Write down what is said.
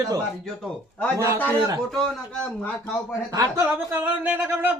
મારી ગયો તો. હવે જતા રહ્યા ખોટો નકર માર ખાવો પડે. હાથ તો લાંબો કરવાનો નહીં, નકર હમણાં.